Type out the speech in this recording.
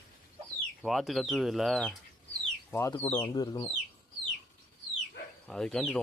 வாத்து கத்துது இல்லை, வாத்து கூட வந்து இருக்கணும். அதுக்காண்டி.